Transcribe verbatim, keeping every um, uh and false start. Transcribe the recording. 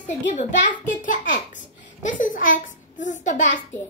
To give a basket to X. This is X, this is the basket.